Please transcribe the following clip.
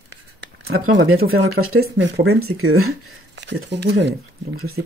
Après, on va bientôt faire le crash test, mais le problème, c'est que il y a trop de rouge à lèvres. Donc, je sais.